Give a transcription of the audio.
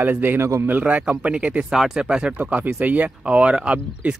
Mileage देखने को मिल रहा है। कंपनी कहती है 60 से 65, तो काफ़ी सही है। और अब इस